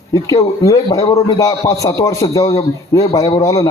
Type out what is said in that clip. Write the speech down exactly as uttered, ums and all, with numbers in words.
इतके विवेक भाईबरोबर मी दहा पाच सात वर्ष जेव्हा विवेक भाईबरोबर आलो ना.